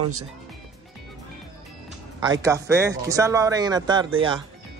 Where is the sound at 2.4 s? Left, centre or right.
Centre.